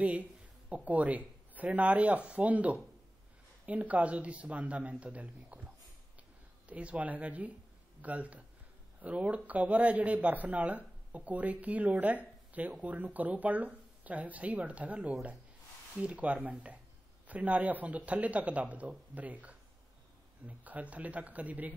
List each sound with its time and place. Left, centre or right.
0.0 s a man's voice: centre
6.7 s a man's voice: centre